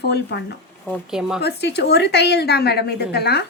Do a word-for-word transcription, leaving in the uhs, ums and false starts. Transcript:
Fold பண்ணணும். ஓகேம்மா. இப்போ ஸ்டிச் ஒரு தையல் தான் மேடம் இதுக்கெல்லாம்.